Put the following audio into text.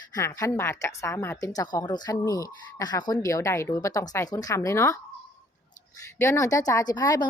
5,000 บาทก็สามารถเป็นเจ้าของรถคันนี้นะคะ คนเดียวได้โดยบ่ต้องใช้คนค้ำเลยเนาะ เดี๋ยวน้องจ้าจ๋าสิพาไปเบิ่ง